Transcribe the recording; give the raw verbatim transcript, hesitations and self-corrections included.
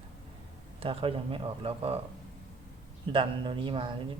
ถ้าเขายังไม่ออกเราก็ ดันตัวนี้มานิด